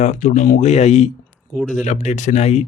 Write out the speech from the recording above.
തുടങ്ങുകയായി. കൂടുതൽ അപ്ഡേറ്റ്സിനായി.